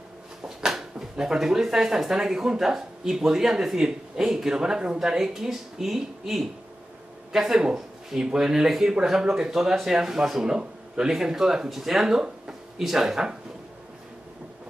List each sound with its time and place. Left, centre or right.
0.4 s speech: centre